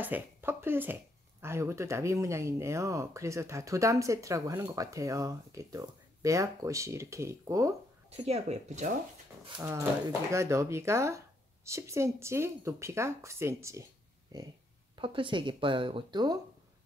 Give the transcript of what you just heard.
색, 퍼플색. 아, 요것도 나비 문양이 있네요. 그래서 다 도담 세트라고 하는 것 같아요. 이렇게 또 매화꽃이 이렇게 있고 특이하고 예쁘죠? 여기가 너비가 10cm, 높이가 9cm. 네, 퍼플색 예뻐요. 이것도.